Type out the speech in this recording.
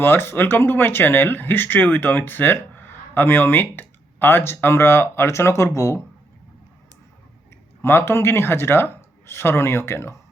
Viewers, welcome to my channel History with Amit sir. আমি অমিত। আজ আমরা আলোচনা করব মাতঙ্গিনী হাজরা স্মরণীয় কেন।